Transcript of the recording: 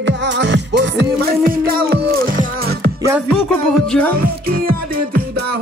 Você vai ficar louca. Il y a beaucoup pour dire.